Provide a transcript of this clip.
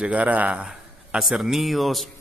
Llegar a hacer nidos.